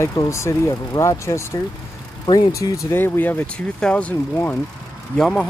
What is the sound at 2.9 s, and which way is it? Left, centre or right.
Speech, left.